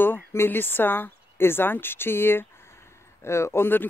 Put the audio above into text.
Melisa, ezan çiçeği, onların.